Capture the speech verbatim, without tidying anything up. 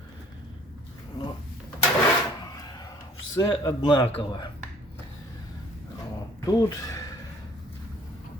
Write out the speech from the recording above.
Ну, все однаково. От тут.